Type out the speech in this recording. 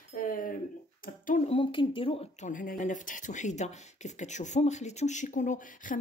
الطون ممكن ديروا الطون. هنا أنا فتحت وحيده كيف كتشوفوا، ما خليتهمش يكونوا.